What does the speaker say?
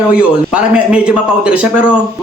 yun, para medyo ma-powder siya, pero